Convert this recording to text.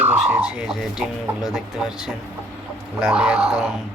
বসিয়েছি, এই যে ডিমগুলো দেখতে পাচ্ছেন, লালি একদম।